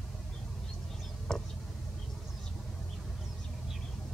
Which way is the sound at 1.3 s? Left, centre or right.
Centre.